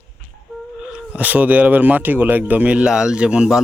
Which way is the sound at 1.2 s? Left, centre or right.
Right.